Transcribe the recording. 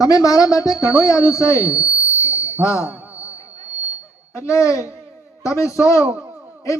તમે મારા માટે ઘણો આવ્યું છે. હા. એટલે તમે સો એ.